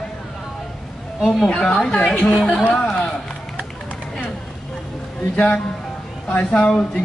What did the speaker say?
Ôm một cái dễ thương quá à. Chị Trang, tại sao chị?